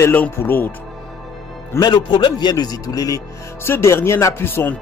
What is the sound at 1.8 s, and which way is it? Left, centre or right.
A man's voice, left.